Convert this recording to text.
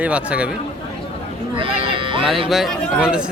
এই বাচ্চা গাবি মানিক ভাই বলতেছে।